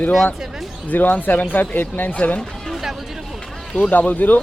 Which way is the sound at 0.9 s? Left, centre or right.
Left.